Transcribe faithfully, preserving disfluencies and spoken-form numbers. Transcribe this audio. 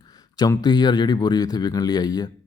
چونتی ہزار جیہڑی بوری ایتھے وکن لئی آئی ہے۔